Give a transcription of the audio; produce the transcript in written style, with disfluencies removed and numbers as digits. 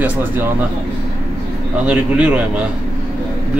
Кресло сделано. Оно регулируемое.